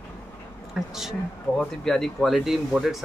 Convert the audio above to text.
अच्छा। बहुत ही प्यारी क्वालिटी, इम्पोर्टेड।